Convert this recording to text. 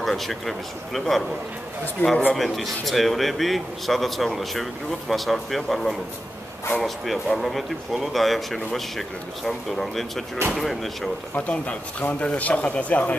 შეკრების უფლება არ გვაქვს. პარლამენტის წევრები, სადაც არ უნდა შევიკრიბოთ, მას არ ქვია პარლამენტი. ამას ქვია პარლამენტი მხოლოდ აი ამ შენობაში შეკრების. ამიტომ რამდენი საჭირო იქნება, იმდენს ჩავატარებთ. ბატონო დავით, დღევანდელ შეხვედრაზე არ.